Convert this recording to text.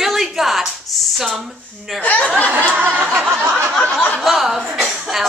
Really got some nerve. Love,